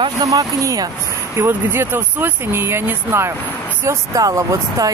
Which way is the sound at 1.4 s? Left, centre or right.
Right.